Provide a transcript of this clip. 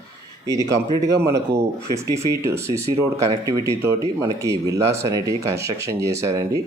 ఇది కంప్లీట్గా మనకు 50 feet CC road connectivity తోటి మనకి విల్లాస్ అనేటివి కన్స్ట్రక్షన్ చేశారండి.